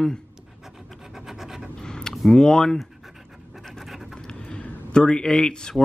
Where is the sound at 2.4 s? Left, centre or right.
Centre.